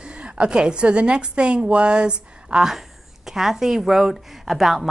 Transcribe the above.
Okay, so the next thing was Kathy wrote about